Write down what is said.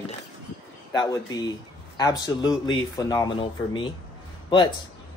That would be absolutely phenomenal for me. But